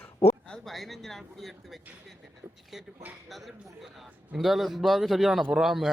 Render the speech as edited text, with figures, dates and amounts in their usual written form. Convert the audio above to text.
அது 15 நாள் குடி எடுத்து வைக்கிறது. டிக்கெட் போட்டதுல 3 நாள். இந்த பாக்கு சரியான பொறாமை.